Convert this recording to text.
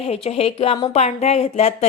घ्यायचे आहे किंवा मग पांढऱ्या घेतल्या.